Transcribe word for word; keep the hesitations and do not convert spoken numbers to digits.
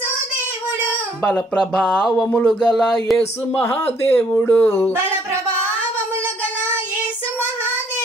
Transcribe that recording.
దేవుడు. బల ప్రభావములు గల యేసు మహాదేవుడు. బల ప్రభావములు గల యేసు.